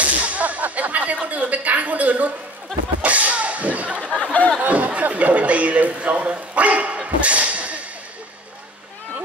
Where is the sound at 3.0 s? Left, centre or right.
Right.